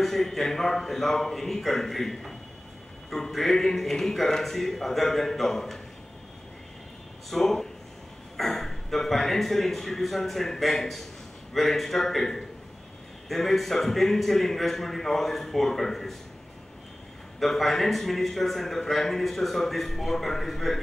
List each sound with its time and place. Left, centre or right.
0.0 s a man's voice: centre
7.2 s a man's voice: centre
17.4 s a man's voice: centre